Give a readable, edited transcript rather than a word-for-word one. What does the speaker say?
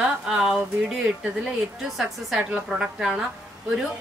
Video ഇട്ടതിൽ ഏറ്റവും success ആയിട്ടുള്ള പ്രൊഡക്റ്റാണ്. ഒരു